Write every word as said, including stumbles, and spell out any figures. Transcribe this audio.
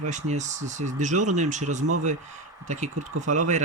Właśnie z, z dyżurnym, czy rozmowy takiej krótkofalowej.